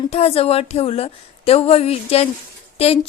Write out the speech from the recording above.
कंठाजवळ ठेवलं तेव्हा त्यांची.